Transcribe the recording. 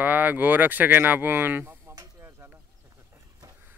गोरक्षक आहे ना आपण.